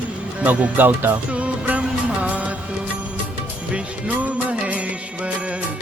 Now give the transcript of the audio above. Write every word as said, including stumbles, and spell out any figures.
बघूक गावता. तू ब्रह्मा तू विष्णू महेश्वर.